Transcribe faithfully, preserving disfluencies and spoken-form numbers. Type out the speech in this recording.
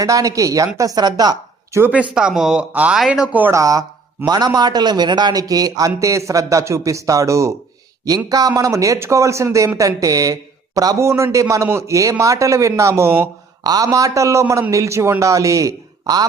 వినడానికి ఎంత శ్రద్ధ చూపిస్తామో ఆయన కూడా మన మాటలు వినడానికి అంతే శ్రద్ధ చూపిస్తాడు. ఇంకా మనము నేర్చుకోవాల్సినది ఏమిటంటే, ప్రభువు నుండి మనము ఏ మాటలు విన్నామో ఆ మాటల్లో మనం నిలిచి ఉండాలి. ఆ.